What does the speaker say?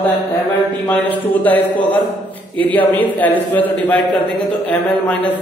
होता है? MLT -2 होता है। इसको अगर area means L square से डिवाइड कर देंगे तो ML minus।